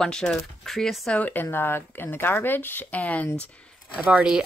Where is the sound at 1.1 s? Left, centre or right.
Left.